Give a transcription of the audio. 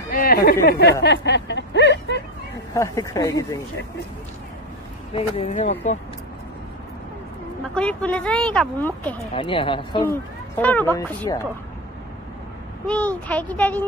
아이고, 애기쟁이. 애기쟁이 냄새 맡고? 먹고 싶은데 쟁이가 못 먹게 해. 아니야. 서로 그런 서로 먹고 식이야. 싶어. 네, 잘 기다린.